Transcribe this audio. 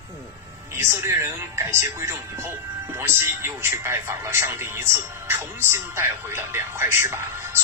以色列人改邪归正以后，摩西又去拜访了上帝一次，重新带回了两块石板。